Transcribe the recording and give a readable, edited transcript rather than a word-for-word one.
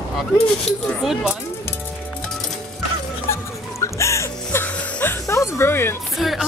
Good one. That was brilliant. So,